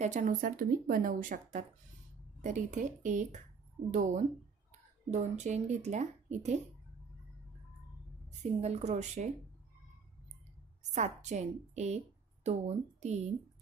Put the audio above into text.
त्याच्यानुसार तुम्ही बनवू शकतात. तर इथे 1 2 2 चेन घेतल्या, इथे single crochet, 7 chain, 1 2 3.